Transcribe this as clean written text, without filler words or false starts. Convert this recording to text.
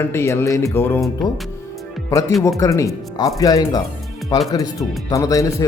అంటే ఎనలేని గౌరవంతో ప్రతి ఒక్కరిని ఆప్యాయంగా పలకరిస్తూ తనదైన.